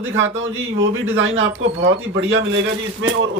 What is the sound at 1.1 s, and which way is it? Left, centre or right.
A man's voice, right.